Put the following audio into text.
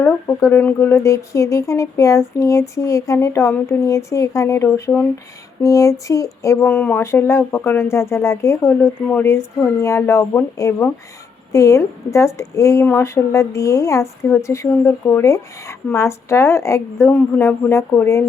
উপকরণগুলো দেখিয়ে দিই। এখানে পেঁয়াজ নিয়েছি, এখানে টমেটো নিয়েছি, এখানে রসুন নিয়েছি এবং মশলা উপকরণ যা যা লাগে হলুদ, মরিচ, ধনিয়া, লবণ এবং তেল। জাস্ট এই মশলা দিয়েই আজকে হচ্ছে সুন্দর করে মাছটা একদম ভুনা ভুনা করে।